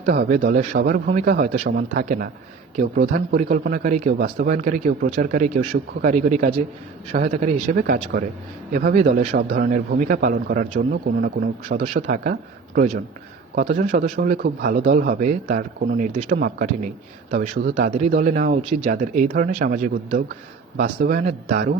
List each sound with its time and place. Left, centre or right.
0.0 s speech: right
18.2 s speech: right